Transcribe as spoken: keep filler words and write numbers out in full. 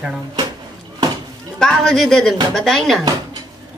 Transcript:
का हो जी, they them तो बताई ना।